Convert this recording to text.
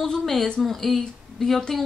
Uso mesmo. E eu tenho